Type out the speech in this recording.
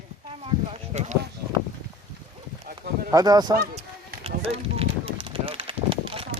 Fermuarlı var şurada. Hadi Hasan.